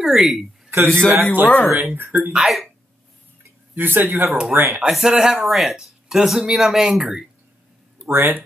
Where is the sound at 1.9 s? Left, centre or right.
Right.